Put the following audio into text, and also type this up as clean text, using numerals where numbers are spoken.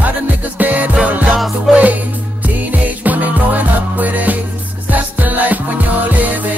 Other niggas dead or locked away. Teenage women growing up with AIDS. 'Cause that's the life when you're living.